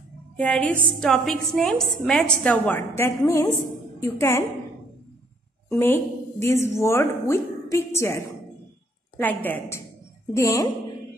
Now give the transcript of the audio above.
Here is topics names, match the word. That means you can make this word with picture like that. Then